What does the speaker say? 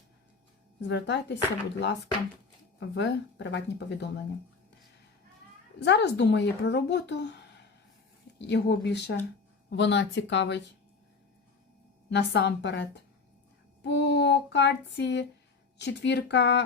Звертайтеся, будь ласка, в приватні повідомлення. Зараз думає про роботу, його більше вона цікавить насамперед. По картці четвірка.